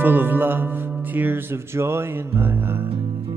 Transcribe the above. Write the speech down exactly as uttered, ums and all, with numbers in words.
Full of love, tears of joy in my eyes.